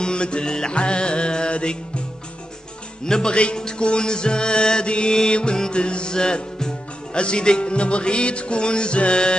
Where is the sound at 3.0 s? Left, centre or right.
Left.